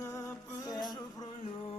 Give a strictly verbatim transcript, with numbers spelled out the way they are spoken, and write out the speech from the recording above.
Все.